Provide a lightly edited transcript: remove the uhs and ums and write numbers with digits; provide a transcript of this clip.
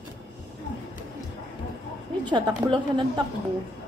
Ayun siya, takbo lang siya ng takbo.